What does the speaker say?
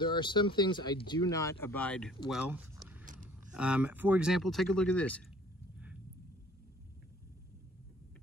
There are some things I do not abide well. For example, take a look at this.